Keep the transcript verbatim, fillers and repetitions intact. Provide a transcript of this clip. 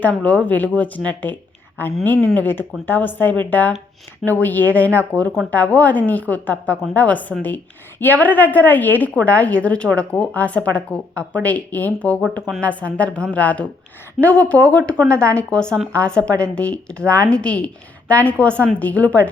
జీవితంలో వెలుగు వచ్చినట్టే. అన్నీ నిన్ను వెతుక్కుంటా వస్తాయి బిడ్డ. నువ్వు ఏదైనా కోరుకుంటావో అది నీకు తప్పకుండా వస్తుంది. ఎవరి దగ్గర ఏది కూడా ఎదురు చూడకు, ఆశపడకు. అప్పుడే ఏం పోగొట్టుకున్న సందర్భం రాదు. నువ్వు పోగొట్టుకున్న దానికోసం ఆశపడింది రానిది దానికోసం దిగులు పడి.